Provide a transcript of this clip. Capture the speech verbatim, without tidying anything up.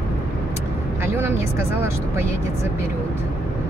Алена мне сказала, что поедет, заберет.